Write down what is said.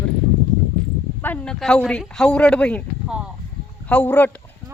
भांडणं. हावरी, हावरट बहीण. हो. हावरट.